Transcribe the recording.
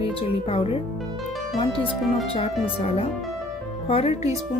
Chili powder, 1 teaspoon of chaat masala, 1/4 teaspoon.